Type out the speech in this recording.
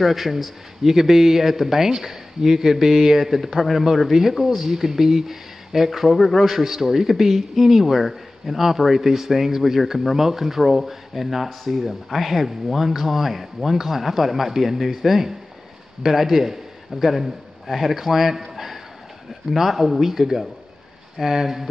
Instructions. You could be at the bank, you could be at the Department of Motor Vehicles, you could be at Kroger grocery store, you could be anywhere and operate these things with your remote control and not see them. I had one client, I thought it might be a new thing, but I did. I had a client not a week ago, and